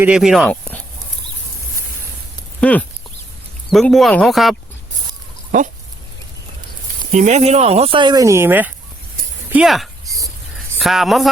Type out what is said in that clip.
เด้พี่น้อง เบิ่งบ่วงเขาครับ เอ้า นี่แหมพี่น้อง เขาใส่ไว้นี่แหม เพี้ย ข้ามมา